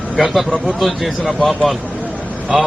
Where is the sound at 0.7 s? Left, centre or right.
Centre.